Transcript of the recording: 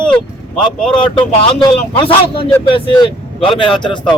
మా పోరాటం, మా ఆందోళన కొనసాగుతుందని చెప్పేసి ఇవాళ మేము హెచ్చరిస్తాం.